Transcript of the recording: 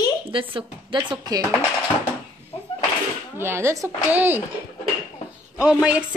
That's okay. Yeah, that's okay. Oh, my.